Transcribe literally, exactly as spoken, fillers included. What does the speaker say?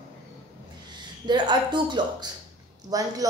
There are two clocks. One clock.